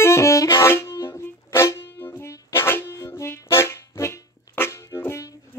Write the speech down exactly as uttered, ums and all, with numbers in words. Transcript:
(no speech)